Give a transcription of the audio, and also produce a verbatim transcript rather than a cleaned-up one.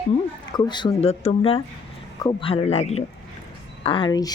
হুম, খুব সুন্দর তোমরা, খুব ভালো লাগলো। আর ওই।